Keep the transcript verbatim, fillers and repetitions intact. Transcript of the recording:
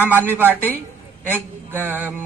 आम आदमी पार्टी एक।